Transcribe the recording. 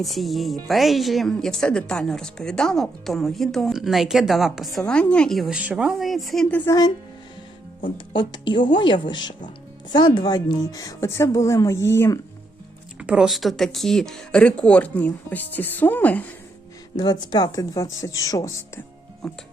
Цієї вежі. Я все детально розповідала у тому відео, на яке дала посилання і вишивала я цей дизайн. От його я вишила за 2 дні. Оце були мої просто такі рекордні ось ці суми 25-26. От.